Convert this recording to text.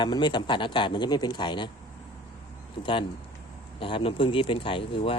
มันไม่สัมผัสอากาศมันจะไม่เป็นไข่นะ ทุกท่าน นะครับน้ำผึ้งที่เป็นไข่ก็คือว่า